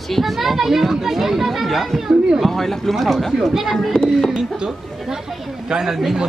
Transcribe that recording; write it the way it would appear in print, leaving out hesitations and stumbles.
Sí. Ya. Vamos a ver las plumas ahora. Caen al mismo.